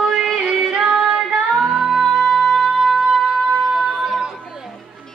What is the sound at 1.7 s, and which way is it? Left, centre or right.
Music, centre.